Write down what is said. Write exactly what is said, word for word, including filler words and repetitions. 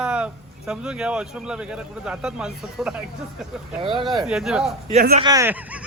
समजून घ्या, वॉशरूमला वगैरे कुठे जातात माणसं, थोडं ॲडजस्ट करा. याचा काय?